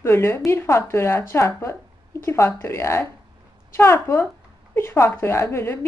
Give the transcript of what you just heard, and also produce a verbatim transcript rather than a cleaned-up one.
bölü bir faktöriyel çarpı iki faktöriyel çarpı üç faktöriyel bölü.